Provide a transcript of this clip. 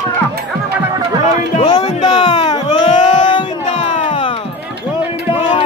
Govinda Govinda Govinda.